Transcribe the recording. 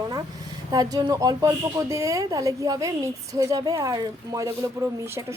না, তার জন্য অল্প অল্প করে দিলে তাহলে কী হবে, মিক্সড হয়ে যাবে আর ময়দাগুলো পুরো মিশে একটা।